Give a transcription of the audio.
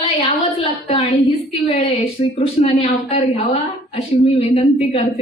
यावंच लागतं आणि हीच ती वेळ आहे, श्रीकृष्णाने अवतार घ्यावा अशी मी विनंती करते.